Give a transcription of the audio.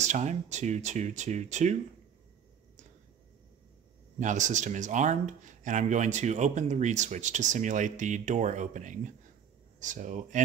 Time 2, 2, 2, 2. Now the system is armed, and I'm going to open the reed switch to simulate the door opening. So